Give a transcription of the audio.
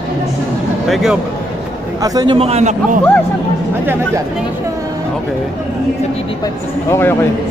Thank you. Asan yung mga anak mo? Of course, of course. Andyan, andyan. Okay. Sa TV5. Okay.